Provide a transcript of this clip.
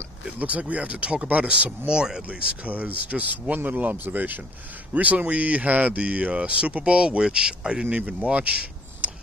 It looks like we have to talk about it some more at least, because just one little observation. Recently we had the Super Bowl, which I didn't even watch.